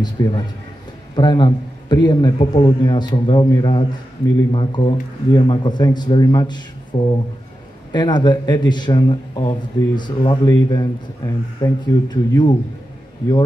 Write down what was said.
Spievať. Prajem vám príjemné popoludne a som veľmi rád, milý Mako, dear Mako, thanks very much for another edition of this lovely event and thank you to you, your